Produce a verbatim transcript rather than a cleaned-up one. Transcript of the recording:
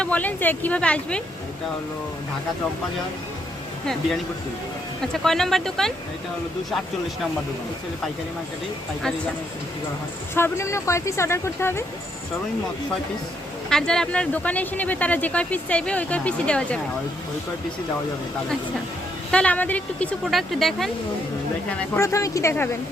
বলেন যে কিভাবে আসবে। এটা হলো ঢাকা চক বাজার, হ্যাঁ। বিরিয়ানিপট্টি। আচ্ছা, কয় নাম্বার দোকান? এটা হলো দুশো আটচল্লিশ নাম্বার দোকান। ছেলে পাইকারি মার্কেটে পাইকারি আচ্ছা। দামে বিক্রি করা হয়। সর্বনিম্ন কয় পিস অর্ডার করতে হবে? সর্বনিম্ন ছয় পিস। আর যারা আপনার দোকানে এসে নেবে তারা যে কয় পিস চাইবে ওই কয় পিসই দেওয়া যাবে? হ্যাঁ, ওই ওই কয় পিসই দেওয়া যাবে তাদের আচ্ছা, জন্য। তাহলে আমাদের একটু কিছু প্রোডাক্ট দেখান। দেখেন এখন। প্রথমে কি দেখাবেন?